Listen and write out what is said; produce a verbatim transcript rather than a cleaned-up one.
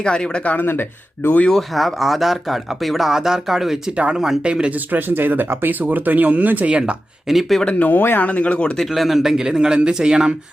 കാര്യം ഇവിടെ കാണുന്നുണ്ട്, "Do you have Aadhaar card?" അപ്പോൾ ഇവിടെ ആധാർ കാർഡ് വെച്ചിട്ടാണ് one time registration ചെയ്തത്. അപ്പോൾ ഈ സുഹൃത്ത് ഇനി ഒന്നും ചെയ്യണ്ട. ഇനിയിപ്പോൾ ഇവിടെ നോയാണ് നിങ്ങൾ കൊടുത്തിട്ടുള്ളതെന്നുണ്ടെങ്കിൽ നിങ്ങൾ എന്ത് ചെയ്യണം?